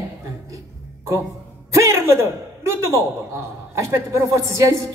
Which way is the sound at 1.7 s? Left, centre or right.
Right.